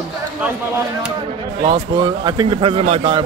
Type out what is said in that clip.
Last bullet. I think the president might die.